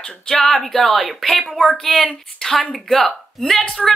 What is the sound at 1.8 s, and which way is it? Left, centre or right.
Speech, centre.